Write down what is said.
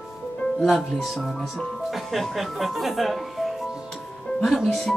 Lovely song, isn't it? Why don't we sing